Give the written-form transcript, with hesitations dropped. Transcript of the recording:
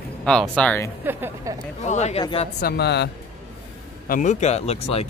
Oh, sorry. Oh, look, they got some Amuka, it looks like.